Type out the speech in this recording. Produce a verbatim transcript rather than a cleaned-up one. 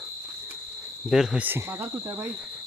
বের হয়েছি। বাজার কোথায় ভাই?